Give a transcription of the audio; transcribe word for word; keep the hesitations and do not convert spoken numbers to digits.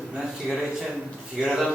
Ben sigara içen, sigaradan.